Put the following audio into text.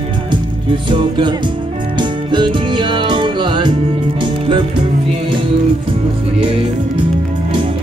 To soak up the neon light, her perfume fills the air.